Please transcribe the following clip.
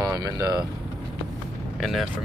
In the information.